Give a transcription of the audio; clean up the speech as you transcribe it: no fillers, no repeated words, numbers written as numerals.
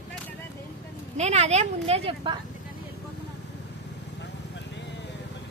నేను అదే ముందే చెప్పా.